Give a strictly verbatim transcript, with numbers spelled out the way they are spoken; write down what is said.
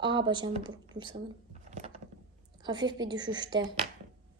Aa, bacağımı burktum sanırım. Hafif bir düşüşte.